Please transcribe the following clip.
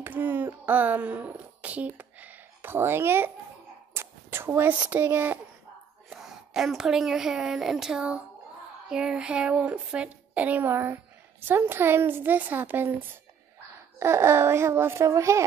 Keep pulling it, twisting it, and putting your hair in until your hair won't fit anymore. Sometimes this happens. Uh-oh, I have leftover hair.